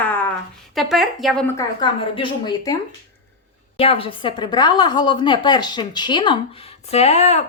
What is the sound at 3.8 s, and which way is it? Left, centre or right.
A woman's voice, left.